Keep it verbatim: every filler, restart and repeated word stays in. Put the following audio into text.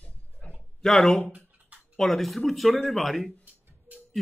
Chiaro? Ho la distribuzione dei vari.